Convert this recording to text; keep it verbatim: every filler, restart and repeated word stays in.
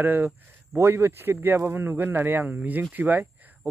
आरो बयबो टिकेट गैयाबाबो नुगोन होननानै आं मिजिंथिबाय।